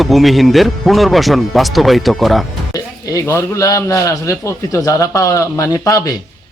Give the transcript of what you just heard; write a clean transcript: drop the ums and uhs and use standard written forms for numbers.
ভূমিহীনদের পুনর্বাসন বাস্তবায়িত করা। এই ঘরগুলো আপনার আসলে প্রকৃত যারা মানে পাবে।